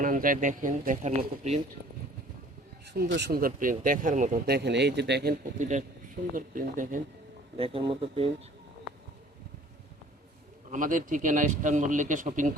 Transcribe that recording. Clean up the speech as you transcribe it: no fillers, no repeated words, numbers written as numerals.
যায় দেখেন, দেখার মতো প্রিন্ট, সুন্দর সুন্দর প্রিন্ট দেখার মতো। দেখেন এই যে দেখেন প্রতিটা সুন্দর প্রিন্ট, দেখেন দেখার মতো প্রিন্ট। আমাদের ঠিকানা ইস্টার্ন মল্লিকা শপিং।